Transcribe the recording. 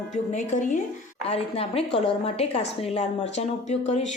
ઉપયોગ નહીં કરીએ. આ રીતના આપણે કલર માટે કાશ્મીરી લાલ મરચાંનો ઉપયોગ કરીશું.